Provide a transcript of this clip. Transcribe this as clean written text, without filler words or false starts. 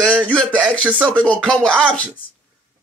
You have to ask yourself, they're going to come with options.